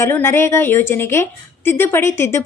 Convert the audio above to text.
ನರೇಗಾ ಯೋಜನೆಗೆ ತಿದ್ದುಪಡಿ.